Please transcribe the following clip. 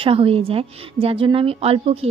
হয়ে যায়, যার জন্য আমি অল্প খেয়ে।